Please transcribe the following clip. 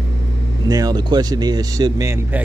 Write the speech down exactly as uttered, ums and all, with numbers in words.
Now, the question is, should Manny Pacquiao